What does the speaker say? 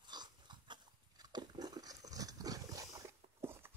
(no speech)